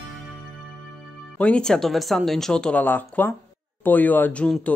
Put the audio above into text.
Ho iniziato versando in ciotola l'acqua, poi ho aggiunto